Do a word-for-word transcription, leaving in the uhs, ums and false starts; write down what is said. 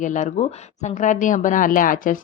ಎಲ್ಲರಿಗೂ ಸಂಕ್ರಾಂತಿ ಹಬ್ಬನ ಅಲ್ಲೇ ಆಚರಿಸಿ.